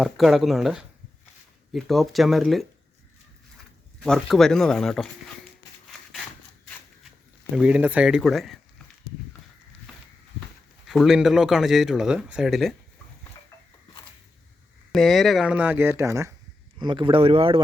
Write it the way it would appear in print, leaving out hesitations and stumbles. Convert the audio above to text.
Work കിടക്കുന്നുണ്ട്. ഈ top ചുമരിൽ വർക്ക് വരുന്നതാണ് കേട്ടോ. വീടിന്റെ സൈഡിൽ കൂടെ ഫുൾ ഇന്റർലോക്കാണ് ചെയ്തിട്ടുള്ളത്. സൈഡിൽ നേരെ കാണുന്ന ആ ഗേറ്റാണ്. നമുക്കിവിടെ ഒരുപാട്.